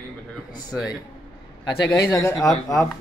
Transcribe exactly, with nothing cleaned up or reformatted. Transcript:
सही। अच्छा गाइस, अगर आप आप।